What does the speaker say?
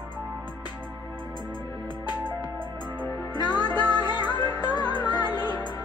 नादा है हम तो मालिक।